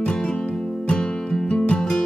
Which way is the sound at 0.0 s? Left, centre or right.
Left.